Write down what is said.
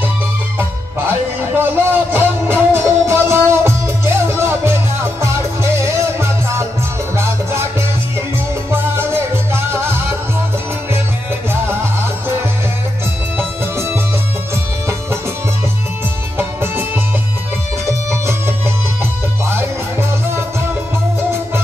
ভাই বলো বন্ধু বলো কেউ রবে না পাশে, মাতাল রাজাকেরই উপারের গান নদী নেমে আছে। ভাই বলো বন্ধু।